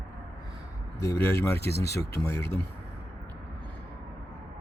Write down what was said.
Debriyaj merkezini söktüm, ayırdım.